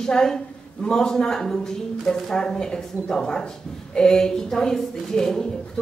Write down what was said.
Dzisiaj można ludzi bezkarnie eksmitować i to jest dzień,